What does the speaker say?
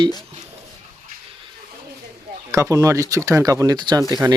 কাপড় নেওয়ার ইচ্ছুক থাকেন, কাপড় নিতে চান, তো এখানে।